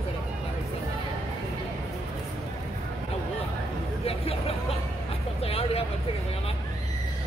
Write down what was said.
I won. I was like, I already have my ticket. Like, I'm not.